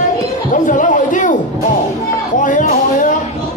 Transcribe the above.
感谢咱会长，哦，欢喜啊欢喜啊！